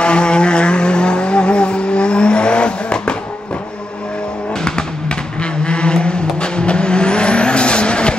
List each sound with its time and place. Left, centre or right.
0.0 s vehicle: left
5.4 s vehicle: left